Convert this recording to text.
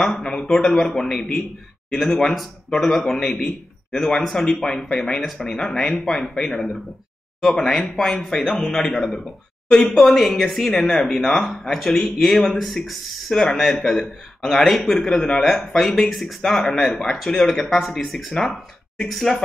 நமக்கு total work 180, இதுலேருந்து total work 180, இதுலேருந்து 170.5 மைனஸ் பண்ணிங்கன்னா 9.5 நடந்திருக்கும். ஸோ அப்போ 9.5 தான் முன்னாடி நடந்திருக்கும். ஸோ இப்போ வந்து எங்கள் சீன் என்ன அப்படின்னா, ஆக்சுவலி ஏ வந்து 6ல் ரன் ஆயிருக்காது, அங்கே அடைப்பு இருக்கிறதுனால 5/6 தான் ரன் ஆயிருக்கும். ஆக்சுவலி அதோட கெப்பாசிட்டி 6னா 6ல்.